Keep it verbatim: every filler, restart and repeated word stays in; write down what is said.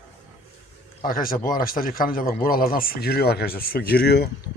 Arkadaşlar bu araçlar yıkanınca bak buralardan su giriyor arkadaşlar. Su giriyor.